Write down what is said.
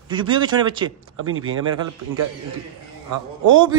जो पियोगे छोटे बच्चे? अभी नहीं पियेंगे मेरा ख्याल इनका। हाँ ओ।